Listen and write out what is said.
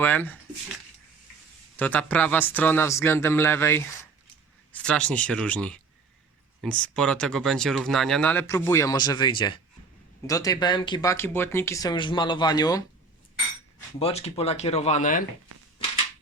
To ta prawa strona względem lewej strasznie się różni. Więc sporo tego będzie równania, no ale próbuję, może wyjdzie. Do tej BM-ki baki błotniki są już w malowaniu. Boczki polakierowane.